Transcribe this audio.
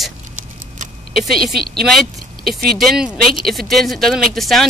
If it doesn't make the sound.